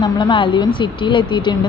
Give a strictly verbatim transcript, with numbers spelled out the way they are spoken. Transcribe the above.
നമ്മൾ മാൽദീവൻ സിറ്റിയിൽ എത്തിയിട്ടുണ്ട്.